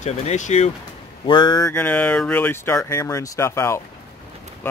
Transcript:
Of an issue. We're gonna really start hammering stuff out.